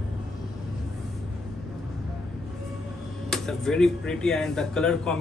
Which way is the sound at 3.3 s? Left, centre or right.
Centre.